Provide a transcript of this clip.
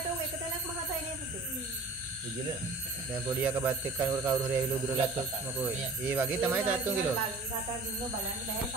එක තැනක් මහතයි නේ පුතේ. උජිල දැන් පොඩි අක බත් එක්ක කනකොට කවුරු හරි ඇවිල්ලා උදුරගත්තොත් මොකෝ වෙන්නේ? ඒ වගේ තමයි සත්තුන්ගේ ලෝකෙ. සතා ඉන්නව බලන්න බෑ.